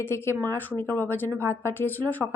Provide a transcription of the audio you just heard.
থেকে মা সুনিকার বাবার জন্য ভাত পাঠিয়েছিল সকাল।